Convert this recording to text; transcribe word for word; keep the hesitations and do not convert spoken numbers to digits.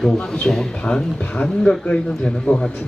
그죠? 반, 반 가까이는 되는 것 같은.